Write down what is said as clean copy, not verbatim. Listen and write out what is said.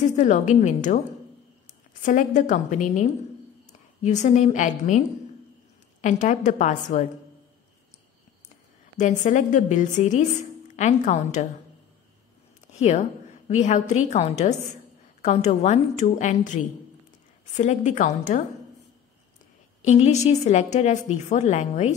This is the login window. Select the company name, username admin, and type the password. Then select the bill series and counter. Here we have three counters, counter 1, 2 and 3. Select the counter. English is selected as default language.